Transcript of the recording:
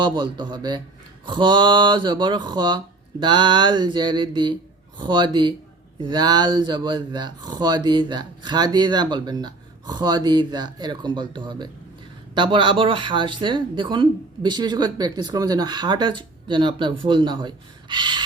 বলতে হবে। খ জবর খ, দাল জের দি, খ দি, জাল জবর দা, খ দি দা, খাদিজা বলবেন না, খাদিজা এরকম বলতে হবে। তারপর আবারও হাসছে, দেখুন বেশি বেশি করে প্র্যাকটিস করবেন যেন হাটা যেন আপনার ভুল না হয়।